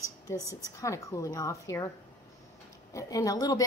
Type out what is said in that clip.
This, it's kind of cooling off here. And a little bit.